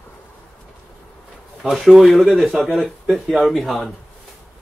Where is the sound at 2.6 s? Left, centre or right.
Centre.